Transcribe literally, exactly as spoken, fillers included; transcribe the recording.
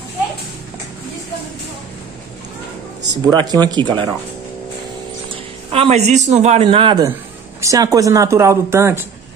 Esse buraquinho aqui, galera, ó. Ah, mas isso não vale nada. Isso é uma coisa natural do tanque.